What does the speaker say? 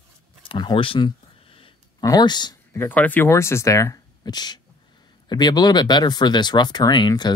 On horse and on horse. They got quite a few horses there, which would be a little bit better for this rough terrain because